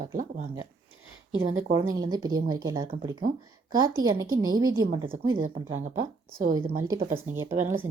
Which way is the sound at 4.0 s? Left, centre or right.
Centre.